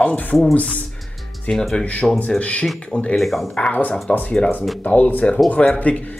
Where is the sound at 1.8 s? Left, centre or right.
Left.